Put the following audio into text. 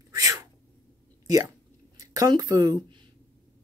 Whew. Yeah. Kung Fu.